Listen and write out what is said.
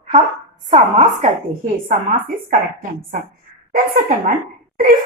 हम समास कहते हैं। समास is correct answer. Then second one,